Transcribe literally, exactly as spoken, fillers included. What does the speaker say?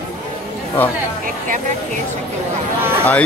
Ó. É quebra-queixo aquilo lá. Aí.